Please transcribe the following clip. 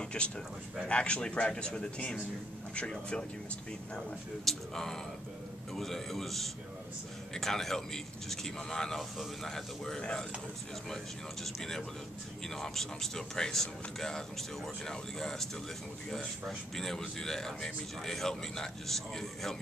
Just to actually practice with the team, and I'm sure you don't feel like you missed a beat in that way. It kind of helped me just keep my mind off of it and not have to worry about it as much. You know, just being able to, you know, I'm still practicing with the guys, I'm still working out with the guys, still lifting with the guys. Being able to do that, it helped me not just, it helped me.